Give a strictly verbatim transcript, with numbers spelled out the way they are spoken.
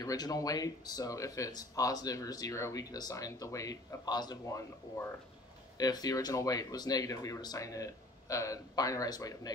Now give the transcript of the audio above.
Original weight, so if it's positive or zero, we could assign the weight a positive one, or if the original weight was negative, we would assign it a binarized weight of negative.